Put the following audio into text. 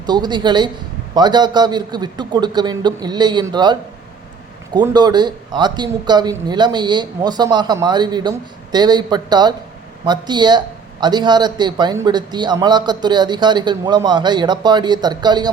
தொகுதிகளை பாஜகவிற்கு விட்டுக் கொடுக்க வேண்டும். இல்லை என்றால் கூண்டோடு அதிமுகவின் நிலைமையே மோசமாக மாறிவிடும். தேவைப்பட்டால் மத்திய அதிகாரத்தை பயன்படுத்தி அமலாக்கத்துறை அதிகாரிகள் மூலமாக எடப்பாடியை தற்காலிக.